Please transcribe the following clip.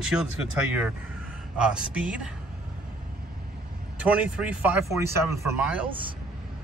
Shield is going to tell you your speed. 23,547 for miles.